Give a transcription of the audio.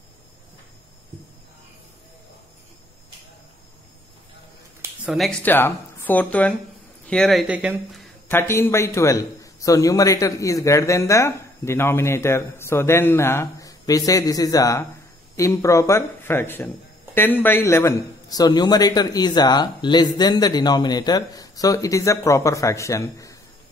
So next fourth one, here I taken 13 by 12. So numerator is greater than the denominator. So then we say this is a improper fraction. 10 by 11. So numerator is less than the denominator. So it is a proper fraction.